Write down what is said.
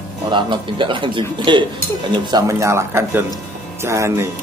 Ora ana tindak lanjut, hanya bisa menyalahkan dan jane.